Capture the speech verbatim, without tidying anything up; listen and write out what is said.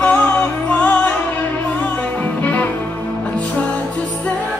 Of wine. I try to stand.